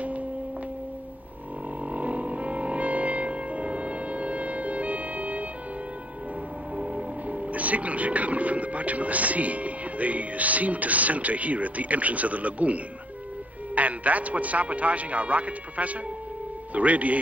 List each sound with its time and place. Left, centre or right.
1.8 s music: right
6.7 s speech: right